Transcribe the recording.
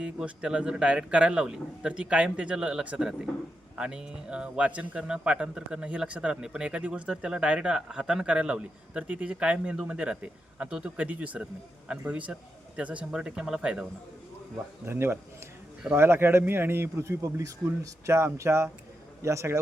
गोष्ट त्याला जर डायरेक्ट करायला लावली तर ती कायम त्याच्या लक्षात राहते आणि वाचन करणं, पाठांतर करणं हे लक्षात राहत नाही. पण एखादी गोष्ट जर त्याला डायरेक्ट हातानं करायला लावली तर ती त्याची कायम मेंदूमध्ये राहते आणि तो तो कधीच विसरत नाही आणि भविष्यात त्याचा 100% मला फायदा होणार. वा, धन्यवाद. रॉयल अकॅडमी आणि पृथ्वी पब्लिक स्कूलच्या आमच्या या सगळ्या.